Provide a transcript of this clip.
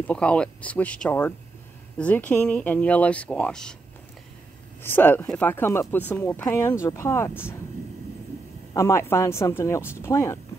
People call it Swiss chard, zucchini, and yellow squash. So if I come up with some more pans or pots, I might find something else to plant.